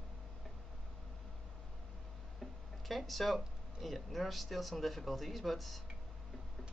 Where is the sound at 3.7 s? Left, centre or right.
Centre.